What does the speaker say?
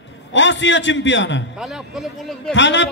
Osiyo chempioni. Talab qilib Ulug'bek. Talab.